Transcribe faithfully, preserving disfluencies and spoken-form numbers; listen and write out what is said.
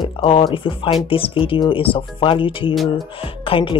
Or if you find this video is of value to you, kindly.